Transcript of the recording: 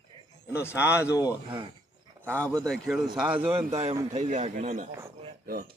એનો સાહ જોવો. હા. સાહ બધા ખેડૂત સાહ જોવે ને તો એમ થઈ જાય કે ના ના. જો.